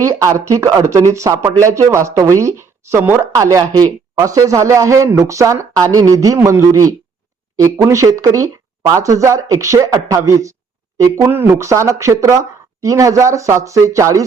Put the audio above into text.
आर्थिक अडचणीत सापडल्याचे वास्तवही समोर आले आहे. असे झाले आहे नुकसान आणि निधी मंजुरी. एकूण शेतकरी 5128, एकूण नुकसान क्षेत्र 3740.